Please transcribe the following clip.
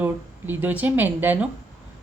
લોટ લીધો છે મેંદાનો.